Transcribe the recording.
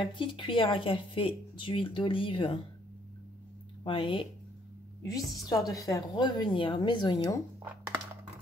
Une petite cuillère à café d'huile d'olive. Voyez, juste histoire de faire revenir mes oignons.